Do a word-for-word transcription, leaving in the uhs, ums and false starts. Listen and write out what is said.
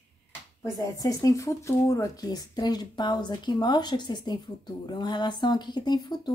Pois é, vocês têm futuro aqui. Esse três de paus aqui mostra que vocês têm futuro. É uma relação aqui que tem futuro.